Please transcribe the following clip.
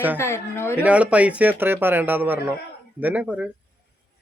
പിന്നെ ആള് പൈസ എത്ര പറയണ്ടെന്ന് പറഞ്ഞു. ഇതന്നെ ഒരു.